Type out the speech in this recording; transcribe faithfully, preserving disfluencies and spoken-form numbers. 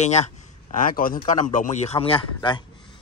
Nha. À, coi có đâm đụng gì không nha. Đây.